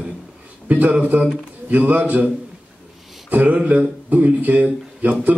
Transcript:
Bir taraftan yıllarca terörle bu ülkeye yaptırmadığı